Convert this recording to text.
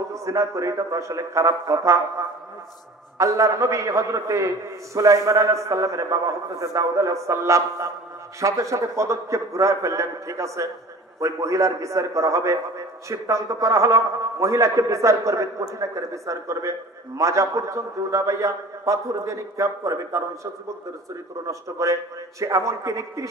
জিনা করে, এটা তো আসলে খারাপ কথা। আল্লাহর নবী হযরতে সুলাইমান আলাইহিস সালামের বাবা হযরতে দাউদ আলাইহিস সালাম সাথে সাথে পদক্ষেপ ঘুরায় ফেললেন। ঠিক আছে, ওই মহিলার বিচার করা হবে। সিদ্ধান্ত করা হলো মহিলাকে বিচার করবে, কঠিন আকারে বিচার করবে, মাজা পর্যন্ত উঠাবাইয়া পাথর দিয়ে নিক্ষেপ করবে, কারণ সে যুবকদের চরিত্র নষ্ট করে, সে এমনকি নিকৃষ্ট।